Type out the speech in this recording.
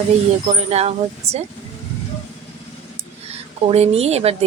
ইয়ে করে নেওয়া হচ্ছে, করে নিয়ে এবার।